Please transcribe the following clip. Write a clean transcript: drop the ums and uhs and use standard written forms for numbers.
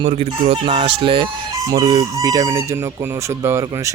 মুরগির গ্রোথ না আসলে মুরগির ভিটামিনের জন্য কোনো ওষুধ ব্যবহার করেন।